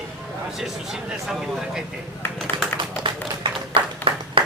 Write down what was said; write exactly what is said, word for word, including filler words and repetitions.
उसे सुशील जैसा मित्र कहते हैं।